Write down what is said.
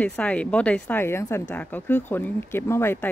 บ่ได้ใช้จั่งซั้นจ้ะ ก็คือขนเก็บมาไว้ใต้